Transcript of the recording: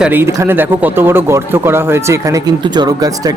আর এইখানে দেখো কত বড় গর্ত করা হয়েছে, এখানে কিন্তু চড়ক গাছটা।